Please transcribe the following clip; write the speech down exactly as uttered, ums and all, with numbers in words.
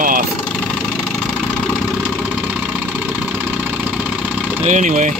Off. Anyway,